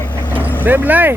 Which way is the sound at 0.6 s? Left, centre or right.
Right.